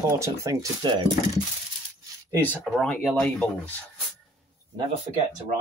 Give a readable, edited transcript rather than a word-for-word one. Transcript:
Important thing to do is write your labels. Never forget to write.